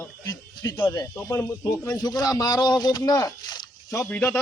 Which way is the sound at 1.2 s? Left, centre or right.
Left.